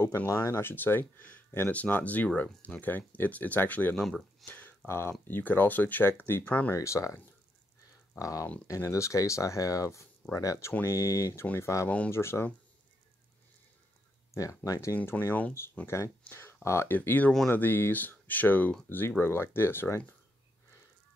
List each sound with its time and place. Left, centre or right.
0.3 s speech: left
3.9 s speech: centre
4.5 s a sound: left
4.8 s speech: left
8.2 s speech: left
14.3 s speech: left
15.0 s speech: left